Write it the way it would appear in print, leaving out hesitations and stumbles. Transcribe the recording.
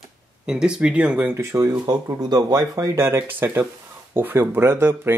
In this video I'm going to show you how to do the Wi-Fi direct setup of your Brother